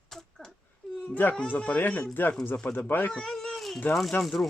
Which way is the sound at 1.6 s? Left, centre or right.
Left.